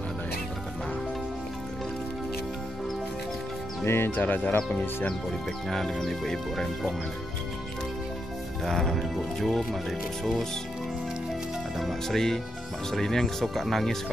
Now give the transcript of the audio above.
Ada yang terkena. Ini cara-cara pengisian polybagnya dengan ibu-ibu rempong ini. Ada Ibu Jum, ada Ibu Sus, ada Mak Sri. Mak Sri ini yang suka nangis.